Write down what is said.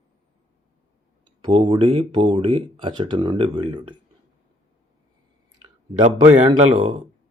పోవుడి పోవుడి అచట నుండి వెళ్ళుడి. 70 ఏండ్లలో.